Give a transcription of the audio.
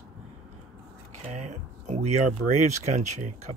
Okay, we are Braves country.